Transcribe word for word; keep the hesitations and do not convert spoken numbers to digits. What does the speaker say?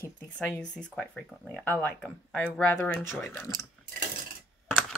Keep these. I use these quite frequently. I like them. I rather enjoy them.